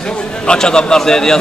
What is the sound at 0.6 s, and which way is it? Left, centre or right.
Speech, left.